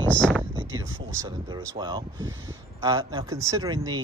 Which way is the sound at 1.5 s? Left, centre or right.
Centre.